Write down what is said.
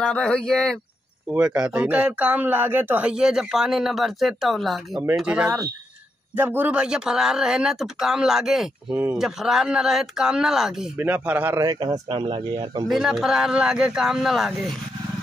खराब होइए। वो कहते ही ना। काम लागे तो है, जब पानी न बरसे तो लागे। मेन चीज जब गुरु भैया फरार रहे ना तो काम लागे, जब फरार न रहे तो काम न लागे। बिना फरार रहे कहाँ से काम लागे यार? बिना फरार लागे काम न लागे।